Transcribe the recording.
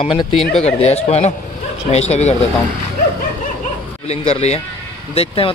मैंने 3 पे कर दिया इसको, है ना, मैं इसका भी कर देता हूँ। ब्लिंक कर ली है, देखते हैं।